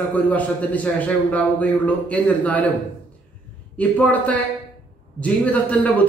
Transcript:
ഒരു വർഷത്തിന് ശേഷമേ ഉണ്ടാവുകയുള്ളൂ. എന്നിരുന്നാലും ഇപ്പോഴത്തെ ജീവിതത്തിന്റെ